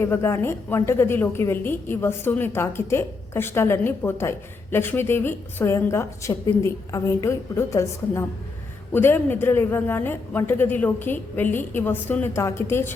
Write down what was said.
లేవగానే వంటగదిలోకి వెళ్ళి ఈ వస్తువుని తాకితే కష్టాలన్నీ పోతాయి. లక్ష్మీదేవి స్వయంగా చెప్పింది. అవేంటో ఇప్పుడు తెలుసుకుందాం. ఉదయం నిద్ర లేవగానే వంటగదిలోకి వెళ్ళి ఈ వస్తువుని తాకితే.